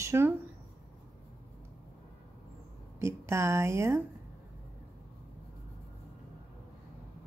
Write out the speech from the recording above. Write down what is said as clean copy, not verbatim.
Pitaia.